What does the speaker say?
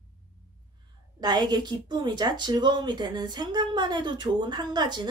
나에게 기쁨이자 즐거움이 되는 생각만 해도 좋은 한 가지는?